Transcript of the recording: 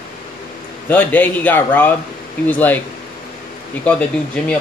The day he got robbed, he was like, he called the dude Jimmy up.